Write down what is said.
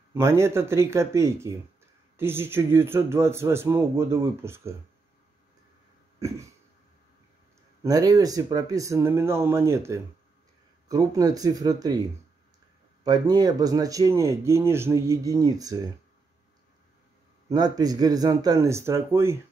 Монета 3 копейки 1928 года выпуска. На реверсе прописан номинал монеты. Крупная цифра 3. Под ней обозначение денежной единицы. Надпись горизонтальной строкой.